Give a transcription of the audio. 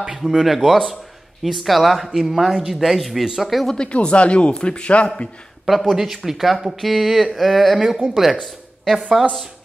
No meu negócio em escalar em mais de 10 vezes. Só que aí eu vou ter que usar ali o Flipchart para poder te explicar, porque é meio complexo. É fácil.